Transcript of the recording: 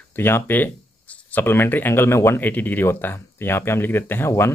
तो यहाँ पे सप्लीमेंट्री एंगल में 180 डिग्री होता है, तो यहाँ पे हम लिख देते हैं 1।